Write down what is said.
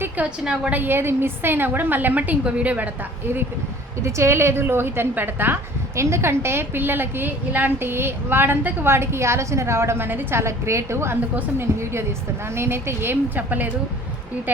వచ్చినా కూడా ఏది మిస్ అయినా కూడా మళ్ళీ ఎమ్మటి ఇంకో వీడియో పెడతా, ఇది ఇది చేయలేదు లోహిత్ అని పెడతా. ఎందుకంటే పిల్లలకి ఇలాంటి వాడంతకు వాడికి ఆలోచన రావడం అనేది చాలా గ్రేటు. అందుకోసం నేను వీడియో తీస్తున్నాను. నేనైతే ఏం చెప్పలేదు. ఈ.